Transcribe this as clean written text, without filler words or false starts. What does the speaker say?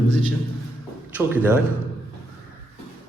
İçin çok ideal.